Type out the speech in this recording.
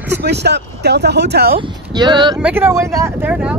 Switched up Delta Hotel. Yeah. We're making our way there now.